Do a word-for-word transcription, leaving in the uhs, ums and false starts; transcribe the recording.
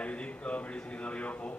Ayurvedic मेडिसिनीचो येवप हो.